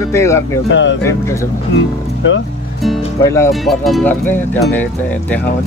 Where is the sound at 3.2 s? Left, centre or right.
Centre.